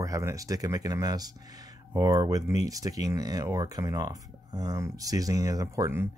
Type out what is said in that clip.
Or having it stick and making a mess, or with meat sticking or coming off. Seasoning is important.